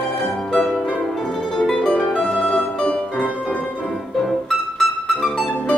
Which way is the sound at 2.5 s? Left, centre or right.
Left.